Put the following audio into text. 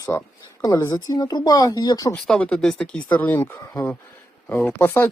Каналізаційна труба, і якщо вставити десь такий Starlink в посадці,